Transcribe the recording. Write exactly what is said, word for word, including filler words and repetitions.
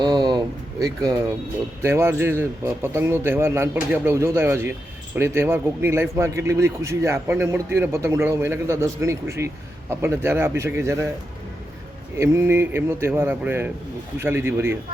એક તહેવાર જે પતંગનો તહેવાર નાનપણથી આપણે ઉજવતા આવ્યા છીએ, પણ એ તહેવાર કોઈકની લાઈફમાં કેટલી બધી ખુશી જે આપણને મળતી હોય ને પતંગ ઉડાડવામાં, એના કરતાં દસ ગણી ખુશી આપણને ત્યારે આપી શકે જ્યારે એમની એમનો તહેવાર આપણે ખુશાલીથી ભરીએ.